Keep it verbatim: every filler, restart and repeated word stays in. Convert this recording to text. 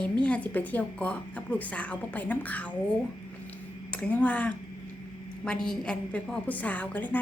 เมียสิไปเที่ยวเกาะกับลูกสาวบ่ไปนำเขา ก็ยังว่า บัดนี้อั่นไปพ้อผู้สาวก็เลยนัด